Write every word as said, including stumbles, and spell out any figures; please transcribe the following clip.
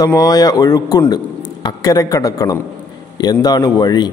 ശക്തമായ ഒഴുക്കുണ്ട്, അക്കരെ കടക്കണം, എന്താണ് വഴി?